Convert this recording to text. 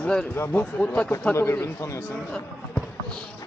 Bu takım birbirini tanıyor senin.